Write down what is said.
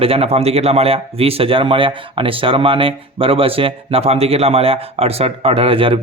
હજાર નફામાંથી કેટલા મળ્યા? 20,000 મળ્યા. અને શર્માને, બરોબર છે, નફામાંથી કેટલા મળ્યા? 68 18,000.